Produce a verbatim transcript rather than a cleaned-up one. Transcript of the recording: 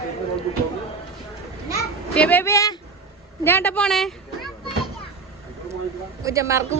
ബേബിയെ, ഞാൻ പോണേ? കുറ്റന്മാർക്ക്.